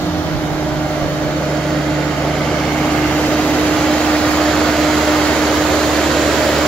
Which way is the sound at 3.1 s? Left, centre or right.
Centre.